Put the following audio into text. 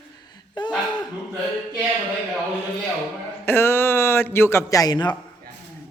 ซักลุกเลยแก้มาได้ก็เอาเลยแล้วนะ เออ อยู่กับใจเนาะ